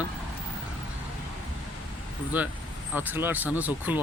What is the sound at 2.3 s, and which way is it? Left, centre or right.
Speech, centre.